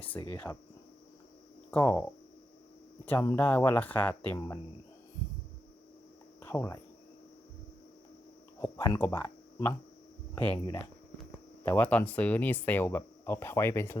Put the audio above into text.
ซื้อครับ ก็จำได้ว่าราคาเต็มมันเท่าไหร่ 6,000 กว่าบาทมั้งแพงอยู่นะ แต่ว่าตอนซื้อนี่เซลล์แบบเอา point ไป